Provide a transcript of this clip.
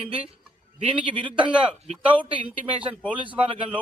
దీనికి విరుద్ధంగా without intimation police వాళ్ళ.